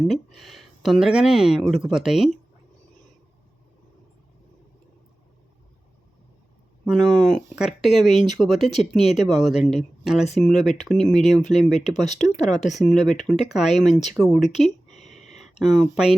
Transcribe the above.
తొందరగానే ఉడికిపోతాయి. మనం కరెక్ట్గా వేయించుకోకపోతే చట్నీ అయితే బాగోదండి. అలా సిమ్లో పెట్టుకుని మీడియం ఫ్లేమ్ పెట్టి ఫస్ట్, తర్వాత సిమ్లో పెట్టుకుంటే కాయ మంచిగా ఉడికి పైన.